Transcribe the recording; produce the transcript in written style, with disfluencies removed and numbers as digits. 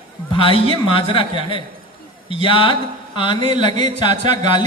भाई ये माजरा क्या है? याद आने लगे चाचा गाली।